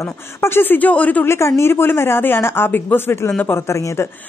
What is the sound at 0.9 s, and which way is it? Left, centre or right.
Speech, left.